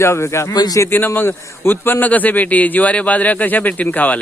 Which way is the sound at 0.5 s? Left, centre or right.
Left.